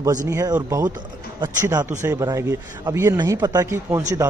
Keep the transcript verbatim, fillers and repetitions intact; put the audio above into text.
वजनी है और बहुत अच्छी धातु से बनाई गई। अब ये नहीं पता कि कौन सी धातु।